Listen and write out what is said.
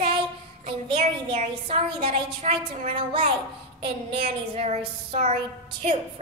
Say, I'm very, very sorry that I tried to run away. And Nanny's very sorry too.